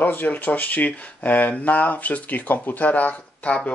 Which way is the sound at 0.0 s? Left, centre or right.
Left.